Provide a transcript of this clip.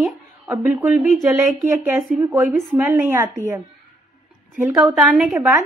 और बिल्कुल भी जले की या कैसी भी कोई भी स्मेल नहीं आती है। छिलका उतारने के बाद।